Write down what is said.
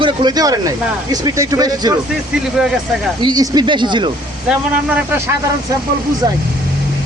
করে খুলাইতে পারেন নাই, স্পিডটা একটু বেশি ছিল, স্লিপ হয়ে গেছে। স্পিড বেশি ছিল। যেমন আপনার একটা সাধারণ স্যাম্পল বুঝাই।